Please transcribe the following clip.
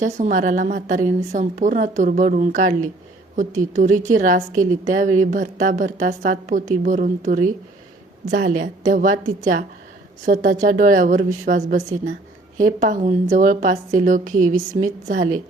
सुमाराला म्हातारीने संपूर्ण तूर बडवून काढली होती. तुरीची रास केली त्यावेळी भरता भरता 7 पोती भरून तुरी झाल्या तेव्हा तिच्या स्वतःच्या डोळ्यांवर विश्वास बसेना. हे पाहून जवळपासचे लोकही विस्मित झाले.